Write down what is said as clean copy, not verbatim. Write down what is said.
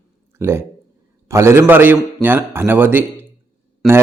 അല്ലേ? പലരും പറയും, ഞാൻ അനവധി.